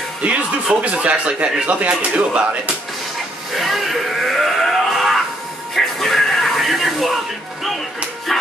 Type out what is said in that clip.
You just do focus attacks like that and there's nothing I can do about it.